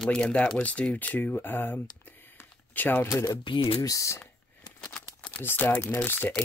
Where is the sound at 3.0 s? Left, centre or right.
Left.